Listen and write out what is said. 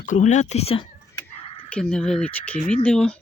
Закруглятися. Таке невеличке відео.